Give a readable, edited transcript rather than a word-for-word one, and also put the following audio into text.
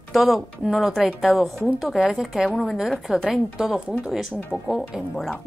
Todo no lo trae todo junto, que hay veces que hay algunos vendedores que lo traen todo junto y es un poco embolado.